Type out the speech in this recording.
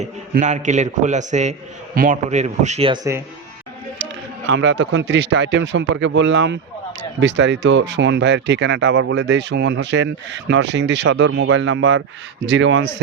নারকেলের খোল আছে, মটরের ভুসি আছে। আমরা এতক্ষণ 30টা আইটেম সম্পর্কে বললাম। বিস্তারিত সুমন ভাইয়ের ঠিকানাটা আবার বলে দেই। সুমন হোসেন, নরসিংদী সদর, মোবাইল নাম্বার 01।